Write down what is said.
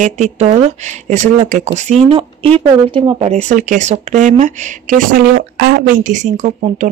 Y todo, eso es lo que cocino. Y por último aparece el queso crema, que salió a 25.99.